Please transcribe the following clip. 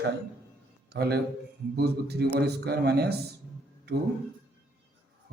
তাহলে বুঝবো three whole square minus two।